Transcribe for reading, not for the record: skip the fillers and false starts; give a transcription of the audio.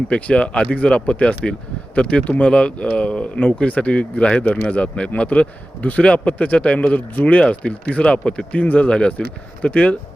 पेक्षा अधिक जर अपत्य असतील तर ते तुम्हाला नोकरीसाठी ग्राह्य धरल्या जात नाहीत. मात्र दुसऱ्या अपत्याच्या टाईमला जर जुळे असतील, तिसरं अपत्य तीन जर झाले असतील तर ते.